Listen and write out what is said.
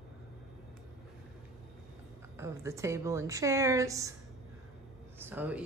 Of the table and chairs. So